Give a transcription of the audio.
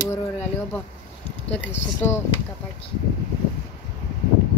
Φοβερό εργαλείο. Όπα, το έκλεισε το καπάκι.